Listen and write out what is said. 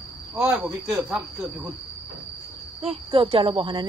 ໂອ້ຍ ບໍ່ມີເກີບຊ້ຳ ເກີບຢູ່ພຸ້ນ. ນີ້ເກີບເຈົ້າລະບໍ່ຫັ້ນນະ?